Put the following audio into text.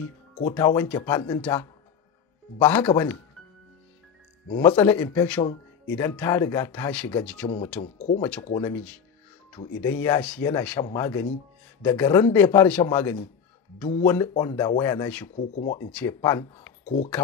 Ko ta wanke pant ɗinta. Ba haka ba ne. Matsalar infection idan ta riga ta shiga jikin mutum, ko mace ko namiji, to idan yana shan magani, daga ran da ya fara shan magani, duk wani underwear nashi, ko kuma in ce pant ko.